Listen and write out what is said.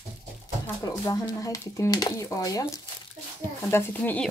Waxaan kaloo u baahannahay vitamin E oil. Haddaa vitamin E.